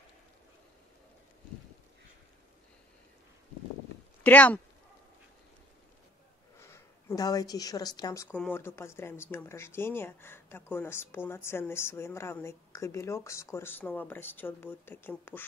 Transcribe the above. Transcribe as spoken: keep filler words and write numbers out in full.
Трям. Давайте еще раз трямскую морду поздравим с днем рождения. Такой у нас полноценный своенравный кобелек. Скоро снова обрастет, будет таким пушистым.